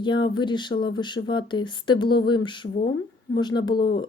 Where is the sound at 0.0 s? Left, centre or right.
Centre.